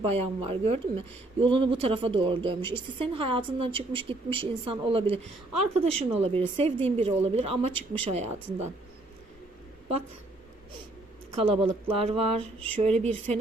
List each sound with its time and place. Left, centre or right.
0.1 s speech: right
11.3 s speech: right